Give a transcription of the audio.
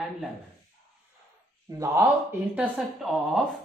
And 11. Now intercept of